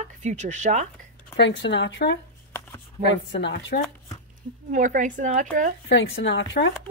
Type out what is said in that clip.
Future Shock. Frank Sinatra. Frank Sinatra. More Frank Sinatra. Frank Sinatra.